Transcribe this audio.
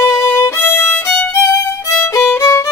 (no speech)